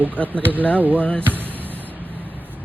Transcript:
Bugat na kay lawas.